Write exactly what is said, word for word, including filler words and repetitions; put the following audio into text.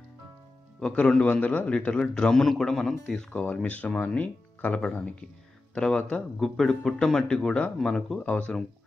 ఒక రెండు వందల లీటర్ల డ్రమ్మును కూడా మనం తీసుకోవాలి మిశ్రమాన్ని కలపడానికి. తర్వాత గుప్పెడు పుట్టమట్టి కూడా మనకు అవసరం.